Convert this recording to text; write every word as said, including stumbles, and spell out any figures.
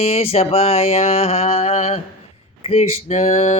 సపాయాః. Krishna.